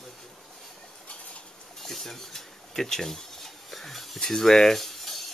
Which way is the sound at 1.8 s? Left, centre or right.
Centre.